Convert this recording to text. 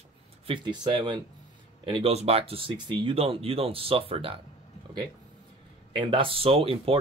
57, and it goes back to 60. You don't suffer that, okay? And that's so important.